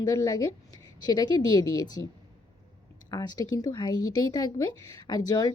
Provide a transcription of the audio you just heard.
লাগে, সেটাকে দিয়ে দিয়েছি। আঁচটা কিন্তু হাই হিটেই থাকবে। আর জল।